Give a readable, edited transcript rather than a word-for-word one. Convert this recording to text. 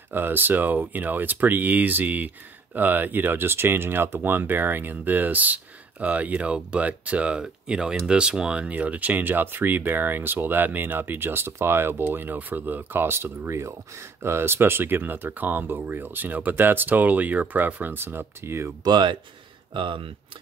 So, you know, it's pretty easy, you know, just changing out the one bearing in this, you know, but, you know, in this one, you know, to change out three bearings, well, that may not be justifiable, you know, for the cost of the reel, especially given that they're combo reels, you know, but that's totally your preference and up to you. But,